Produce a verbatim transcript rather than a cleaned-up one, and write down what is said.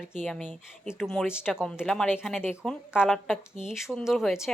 কি আমি একটু মরিচটা কম দিলাম। আর এখানে দেখুন কালারটা কি সুন্দর হয়েছে।